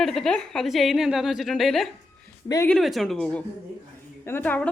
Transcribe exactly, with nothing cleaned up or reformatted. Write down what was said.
എടുത്തിട്ട് അത് ചെയ്യുന്നത് എന്താണെന്ന് വെച്ചിട്ടുണ്ടെങ്കിൽ ബാഗിൽ വെച്ചോണ്ട് പോകും. എന്നിട്ട് അവിടെ.